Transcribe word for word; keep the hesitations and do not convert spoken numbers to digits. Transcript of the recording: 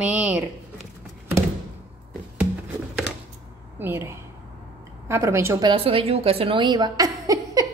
Mire. Ah, pero me echó un pedazo de yuca, eso no iba.